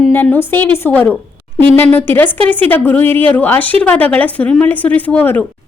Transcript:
ನಿನ್ನನ್ನು ಸೇವಿಸುವರು. ನಿನ್ನನ್ನು ತಿರಸ್ಕರಿಸಿದ ಗುರು ಹಿರಿಯರು ಆಶೀರ್ವಾದಗಳ ಸುರಿಮಳೆ ಸುರಿಸುವವರು.